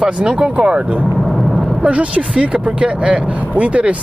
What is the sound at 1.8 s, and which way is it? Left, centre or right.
Speech, right.